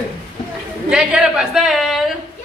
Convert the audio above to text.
¿Quién quiere pastel?